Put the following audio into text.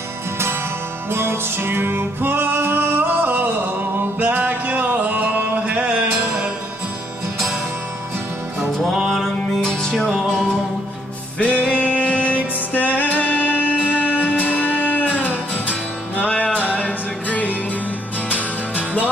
Won't you pull back your hair? I wanna meet your fixed stare. My eyes are green.